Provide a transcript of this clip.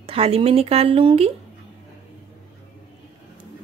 थाली में निकाल लूँगी।